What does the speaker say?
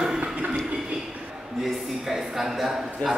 Jessica Iskandar.